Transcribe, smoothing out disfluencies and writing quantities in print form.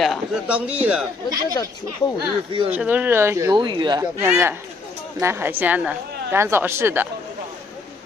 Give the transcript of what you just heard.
这当地的，我这都挺厚的。这都是鱿鱼，现在卖海鲜的，干早市的。